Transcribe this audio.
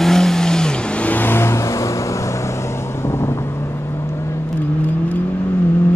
(no speech)